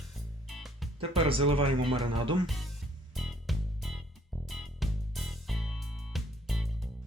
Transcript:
Тепер заливаємо маринадом.